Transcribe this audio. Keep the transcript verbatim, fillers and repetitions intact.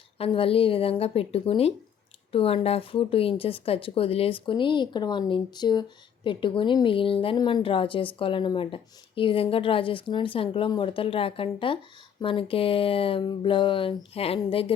అందువల్ల ఈ విధంగా పెట్టుకుని two and half two inches ఖర్చుకు వదిలేసుకుని ఇక్కడ వన్ ఇంచు పెట్టుకుని మిగిలిన దాన్ని మనం డ్రా చేసుకోవాలన్నమాట. ఈ విధంగా డ్రా చేసుకున్న సంఖలో ముడతలు రాకుండా మనకి బ్లౌ హ్యాండ్ దగ్గర.